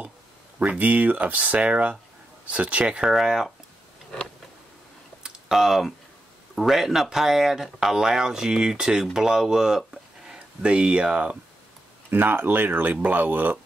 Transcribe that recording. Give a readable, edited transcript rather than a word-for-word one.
Review of Sarah, so check her out. RetinaPad allows you to blow up the, not literally blow up,